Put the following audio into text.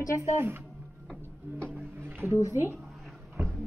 เจสัน ไปดูสิ